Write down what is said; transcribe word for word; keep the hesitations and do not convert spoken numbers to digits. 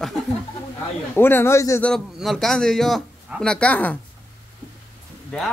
Una no dice, solo no alcanza yo. Una caja. De